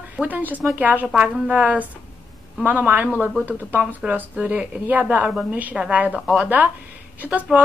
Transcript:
Būtent šis makiažo pagrindas, mano manymu, labiau tiktų toms, kurios turi riebią arba mišrią veido odą. Šitas